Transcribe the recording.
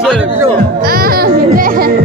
De.